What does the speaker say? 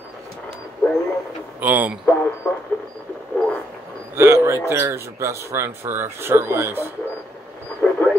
Boom. That right there is your best friend for a shortwave.